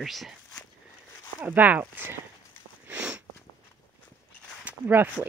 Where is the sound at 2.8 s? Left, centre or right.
Centre.